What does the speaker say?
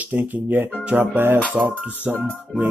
Thinking yet. Drop ass off to something we ain't.